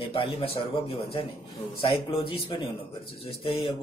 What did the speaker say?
नेपालीमा सर्वज्ञ भन्छ नि, साइकोलोजिस्ट पनि हुनुपर्छ। जस्तै अब।